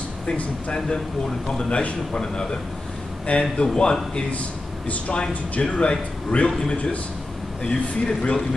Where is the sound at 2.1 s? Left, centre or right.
Left.